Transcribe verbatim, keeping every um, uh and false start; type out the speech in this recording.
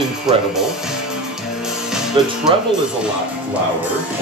Incredible. The treble is a lot louder.